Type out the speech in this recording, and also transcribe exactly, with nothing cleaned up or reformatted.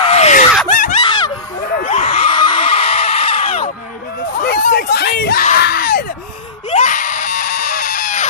Sweet sixteen! Yeah!